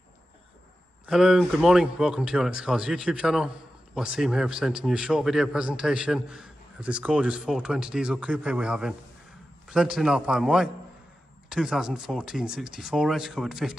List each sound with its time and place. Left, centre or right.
1.0 s speech: centre